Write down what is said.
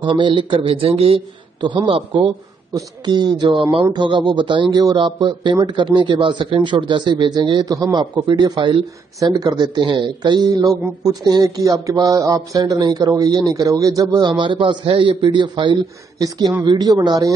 हमें लिख कर भेजेंगे तो हम आपको उसकी जो अमाउंट होगा वो बताएंगे और आप पेमेंट करने के बाद स्क्रीनशॉट जैसे ही भेजेंगे तो हम आपको PDF file send कर देते हैं। कई लोग पूछते हैं कि आपके पास आप सेंड नहीं करोगे, ये नहीं करोगे। जब हमारे पास है ये PDF file, इसकी हम वीडियो बना रहे हैं।